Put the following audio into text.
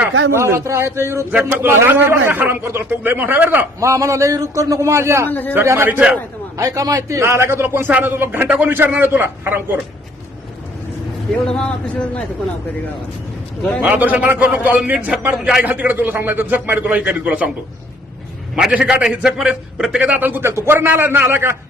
काय म्हणलं? गावात राहायचं विरोध करू नको झक मार तुला लाज नाही वाटत, हराम करतो तू लय मोठा वेळ जा. मामाला लय विरोध करू नको माझ्या. झक मारीच्या. आहे का माहिती? नालायका, तुला कोण सांगणार? तुला घंटा कोण विचारणार आहे तुला, हरामखोर? एवढं मामा पिशवीच नाही कोणा कधी गावात. मला दर्शन मला करू नको. अजून नीट झक मार, तुझी आई घाल तिकडे. तुला सांगणार तर झक मारी तुला हे करील, तुला सांगतो. माझ्याशी गाठ आहे ही झक मारे प्रत्येकाच्या हातात गुतेल. तू कोण आला ना आला का?